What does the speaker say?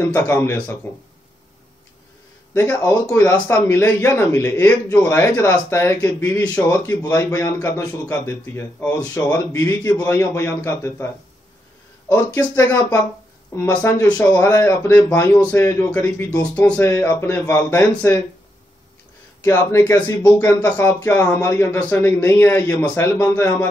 इंतकाम ले सकूं। देखिए, और कोई रास्ता मिले या ना मिले, एक जो राइज रास्ता है कि बीवी शौहर की बुराई बयान करना शुरू कर देती है और शौहर बीवी की बुराइयां बयान कर देता है। और किस जगह पर मसलन जो शौहर है अपने भाइयों से, जो करीबी दोस्तों से, अपने वालिदैन से कि आपने कैसी बहू का इंतखाब किया, हमारी अंडरस्टैंडिंग नहीं है, ये मसाइल बन रहे हैं हमारे।